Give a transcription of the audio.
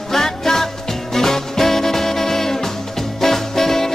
Flat top.